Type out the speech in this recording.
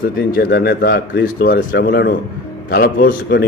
స్తుతించే ధన్యత, క్రీస్తు వారి శ్రమలను తలపోసుకొని.